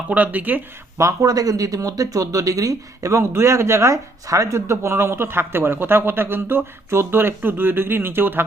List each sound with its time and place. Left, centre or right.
0.1 s speech: right
0.9 s speech: right